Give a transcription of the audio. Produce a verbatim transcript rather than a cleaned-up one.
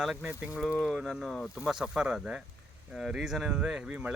ನಾಲ್ಕನೇ ತಿಂಗಳು ನಾನು ತುಂಬ ಸಫರ್ ಆದೆ. ರೀಸನ್ ಏನಂದರೆ ಹೆವಿ ಮಳೆ.